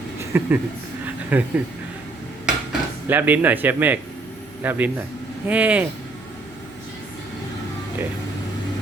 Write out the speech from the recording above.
แลบลิ้นหน่อยเชฟเมฆ แลบลิ้นหน่อยเฮ้ โอเค